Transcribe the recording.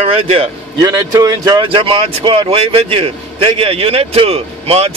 Right there. Unit 2 in charge of Mod Squad. Wave at you. Take care. Unit 2, Mod.